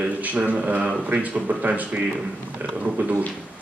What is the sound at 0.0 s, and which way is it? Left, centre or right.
A man's voice, right.